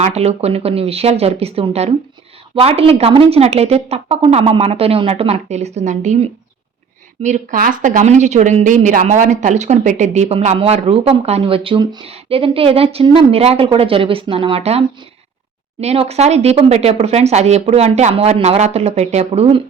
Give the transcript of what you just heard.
మాటలు కొన్ని కొన్ని విషయాలు జరిపిస్తూ ఉంటారు. వాటిని గమనించినట్లయితే తప్పకుండా అమ్మ మనతోనే ఉన్నట్టు మనకు తెలుస్తుందండి. మీరు కాస్త గమనించి చూడండి. మీరు అమ్మవారిని తలుచుకొని పెట్టే దీపంలో అమ్మవారి రూపం కానివచ్చు, లేదంటే ఏదైనా చిన్న మిరాకల్ కూడా జరిపిస్తుంది అన్నమాట. నేను ఒకసారి దీపం పెట్టేటప్పుడు ఫ్రెండ్స్, అది ఎప్పుడు అంటే అమ్మవారి నవరాత్రుల్లో పెట్టేటప్పుడు.